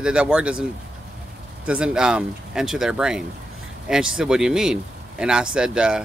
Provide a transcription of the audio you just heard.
That word doesn't enter their brain. And she said, what do you mean? And I said,